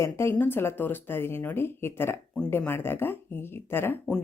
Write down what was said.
ಅಂತ ಇನ್ನೊಂದು ಸಲ ತೋರಿಸ್ತಾ ಇದ್ದೀನಿ ನೋಡಿ. ಈ ಥರ ಉಂಡೆ ಮಾಡಿದಾಗ ಈ ಥರ ಉಂಡೆ.